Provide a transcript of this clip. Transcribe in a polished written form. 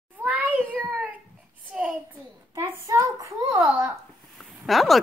City. That's so cool. That looks